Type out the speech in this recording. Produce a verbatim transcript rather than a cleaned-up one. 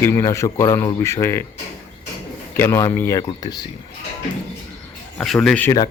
কৃমিনাশক করানোর বিষয়ে কেন আমি ইয়া করতেছি। আসলে সে।